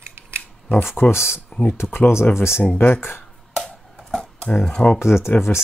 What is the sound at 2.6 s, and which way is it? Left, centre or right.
Speech, left.